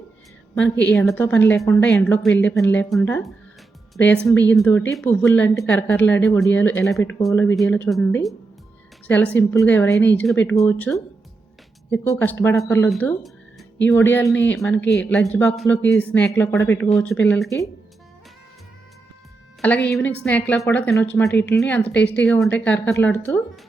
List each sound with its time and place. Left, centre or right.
0.5 s a woman's voice: centre
14.8 s speech: left
15.0 s speech: centre
19.6 s a woman's voice: centre